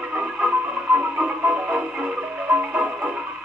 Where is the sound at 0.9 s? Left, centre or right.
Right.